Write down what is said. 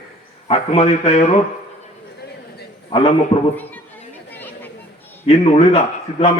ಅಕ್ಕಮಹಾದೇವಿ ತಾಯಿಯವರು, ಅಲ್ಲಮ ಪ್ರಭು. ಇನ್ನು ಉಳಿದ ಸಿದ್ದರಾಮಯ್ಯ.